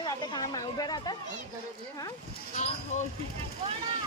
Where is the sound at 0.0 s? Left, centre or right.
Centre.